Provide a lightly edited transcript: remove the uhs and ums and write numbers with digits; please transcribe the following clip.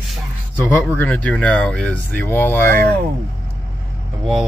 So what we're gonna do now is the walleye.